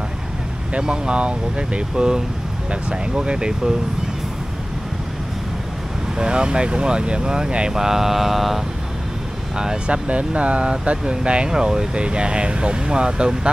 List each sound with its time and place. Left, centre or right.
0.7 s speech: right
6.1 s speech: right; by 8.6 s centre
9.8 s speech: right